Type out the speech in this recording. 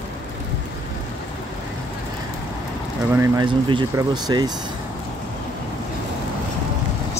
Gravando aí mais um vídeo pra vocês.